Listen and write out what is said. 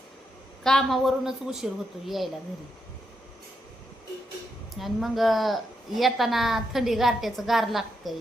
कामावरूनच उशीर होतो यायला घरी. आणि मग येताना थंडी गारट्याचं गार लागतंय.